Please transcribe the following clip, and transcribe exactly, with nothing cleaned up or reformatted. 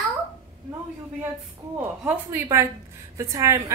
No, you'll be at school. Hopefully by the time